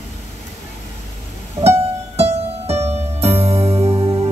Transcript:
(no speech)